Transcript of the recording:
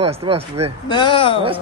Mostra, mostra pra ver. Não. Mostra.